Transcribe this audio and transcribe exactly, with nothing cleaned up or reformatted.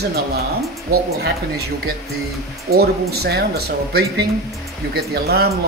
An alarm, what will happen is you'll get the audible sound, so a beeping, you'll get the alarm.